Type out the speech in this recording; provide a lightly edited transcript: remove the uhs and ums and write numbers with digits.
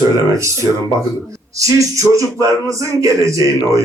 Söylemek istiyorum. Bakın siz çocuklarınızın geleceğine oy